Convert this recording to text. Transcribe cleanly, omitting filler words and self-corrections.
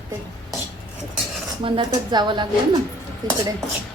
ते मधातच जावं लागलं ना तिकडे.